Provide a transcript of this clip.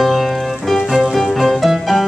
(no speech)